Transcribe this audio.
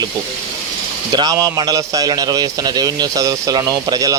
పిలుపు. గ్రామ, మండల స్థాయిలో నిర్వహిస్తున్న రెవెన్యూ సదస్సులను ప్రజల.